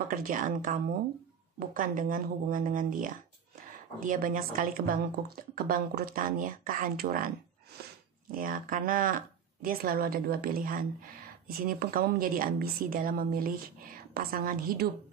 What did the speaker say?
pekerjaan kamu, bukan dengan hubungan dengan dia. Dia banyak sekali kebangkrutan ya, kehancuran. Ya, karena dia selalu ada dua pilihan. Di sini pun kamu menjadi ambisi dalam memilih pasangan hidup.